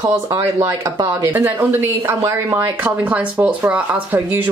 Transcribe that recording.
Because I like a bargain. And then underneath, I'm wearing my Calvin Klein sports bra as per usual.